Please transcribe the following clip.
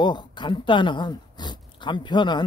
간단한 간편한.